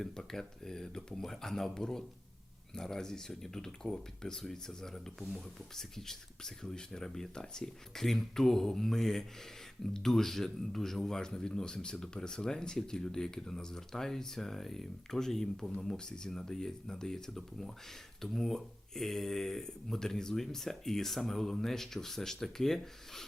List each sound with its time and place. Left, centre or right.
0.0 s speech: centre